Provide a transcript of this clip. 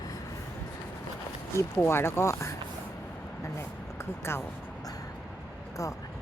อีผัวแล้วก็ นั่นแหละคือเก่า ก็